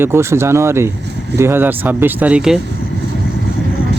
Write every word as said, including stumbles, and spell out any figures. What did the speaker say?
একুশ জানুয়ারি দুই হাজার ছাব্বিশ তারিখে।